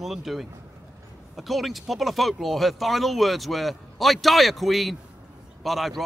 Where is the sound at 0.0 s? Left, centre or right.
Centre.